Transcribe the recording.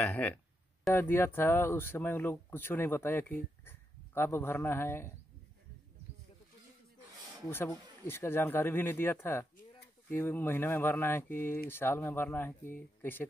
है। दिया था उस समय लोग कुछ नहीं बताया कि कब भरना है, वो सब इसका जानकारी भी नहीं दिया था कि महीने में भरना है कि साल में भरना है कि कैसे।